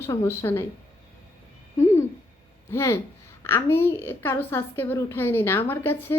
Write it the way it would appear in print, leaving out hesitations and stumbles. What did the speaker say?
সমস্যা নাই। হ্যাঁ, আমি কারো সাবস্ক্রাইবার উঠাই নি না। আমার কাছে।